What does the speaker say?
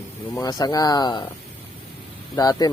Yung mga sanga dati.